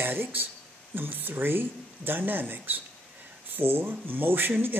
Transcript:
Statics. Number three, dynamics. Four, motion.